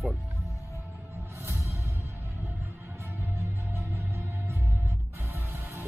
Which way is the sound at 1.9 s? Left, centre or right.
Right.